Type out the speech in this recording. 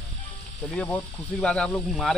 चलिए, बहुत खुशी की बात है, आप लोग घुमा रहे।